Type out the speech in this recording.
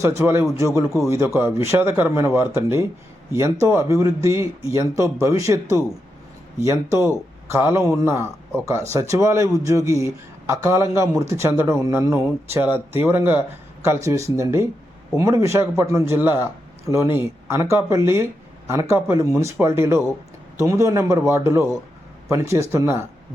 సచివాలయ ఉద్యోగులకు ఇది ఒక విషాదకరమైన వార్త అండి. ఎంతో అభివృద్ధి, ఎంతో భవిష్యత్తు, ఎంతో కాలం ఉన్న ఒక సచివాలయ ఉద్యోగి అకాలంగా మృతి చెందడం నన్ను చాలా తీవ్రంగా కలిచివేసిందండి. ఉమ్మడి విశాఖపట్నం జిల్లాలోని అనకాపల్లి మున్సిపాలిటీలో 9వ నెంబర్ వార్డులో పనిచేస్తున్న.